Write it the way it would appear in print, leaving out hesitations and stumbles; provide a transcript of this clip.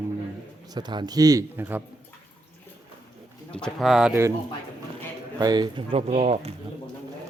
สถานที่นะครับ เดี๋ยวจะพาเดิน ไปรอบๆนะครับ